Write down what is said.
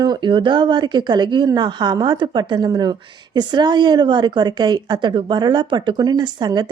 యూదావారికి కలిగి ఉన్న హమాతు పట్టణమును ఇశ్రాయేలు వారి కొరకై అతడు మరలా పట్టుకునిన సంగతి.